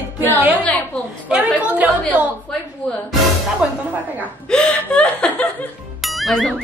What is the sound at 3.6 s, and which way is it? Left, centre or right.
Speech, centre.